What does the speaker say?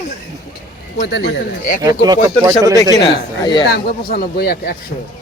45,000। 1,45,000 টাকা কিনা। দাম কয় 95, 100।